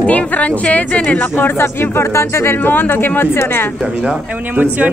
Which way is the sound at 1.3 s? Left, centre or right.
Left.